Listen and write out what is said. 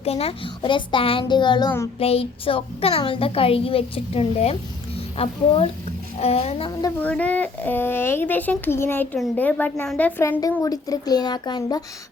ഓരോ സ്റ്റാൻഡുകളും പ്ലേറ്റ്സും ഒക്കെ നമ്മളുടെ കഴുകി വെച്ചിട്ടുണ്ട്. അപ്പോൾ നമ്മുടെ വീട് ഏകദേശം ക്ലീൻ ആയിട്ടുണ്ട്. ബട്ട് നമ്മുടെ ഫ്രണ്ടും കൂടി ഇത്തിരി ക്ലീൻ ആക്കാനുണ്ട്.